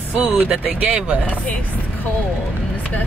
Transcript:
Food that they gave us. It tastes cold and disgusting.